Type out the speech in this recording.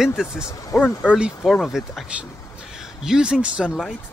Synthesis, or an early form of it actually. Using sunlight,